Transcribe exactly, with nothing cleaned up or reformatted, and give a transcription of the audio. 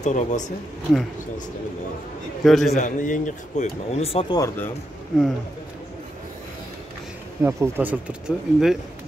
To'g'ri bo'lsa. Ko'rdingizmi? Ko'chalarni yangi qilib qo'yibman. Uni sotib yubordim. Mana pul tashilib turibdi. Endi.